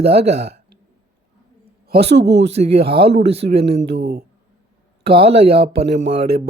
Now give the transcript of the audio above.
ಹಸುಗೂಸಿಗೆ ಹಾಲುಡಿಸುವೆನೆಂದು ಕಾಲಯಾಪನೆ ಮಾಡಿ.